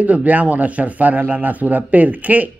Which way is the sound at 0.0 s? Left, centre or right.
Right.